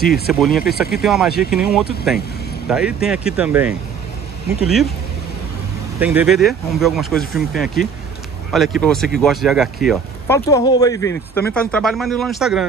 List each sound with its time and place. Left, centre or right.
0.5 s speech: left
1.0 s speech: centre
5.9 s speech: centre